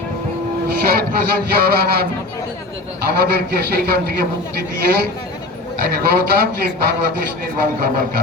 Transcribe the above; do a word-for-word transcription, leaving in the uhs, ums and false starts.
শহীদ president Ziaur Rahman আমাদেরকে সেইখান থেকে মুক্তি দিয়ে একটা গণতান্ত্রিক বাংলাদেশ নির্মাণ করবার কাজ।